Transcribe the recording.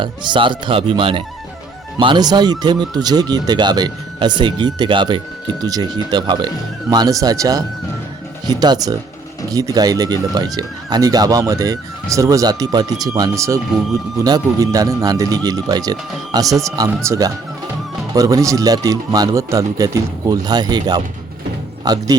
सार्थ अभिमान आहे. माणसा इथे मी तुझे गीत गावे, असे गीत गावे की तुझे हित व्हावे. माणसाच्या हिताचं गीत गायलं गेलं पाहिजे आणि गावामध्ये सर्व जातीपातीची माणसं गुणागोविंदानं नांदली गेली पाहिजेत. असंच आमचं गाव, परभणी जिल्ह्यातील मानवत तालुक्यातील कोल्हा हे गाव अगदी.